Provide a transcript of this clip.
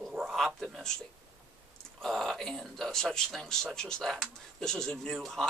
Who are optimistic, and such things such as that. This is a new hot.